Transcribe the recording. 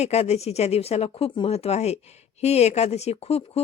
एकादशीच्या दिवसाला खूप महत्त्व आहे. ही एकादशी खूप खूप.